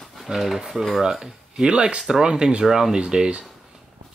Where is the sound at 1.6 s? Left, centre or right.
Right.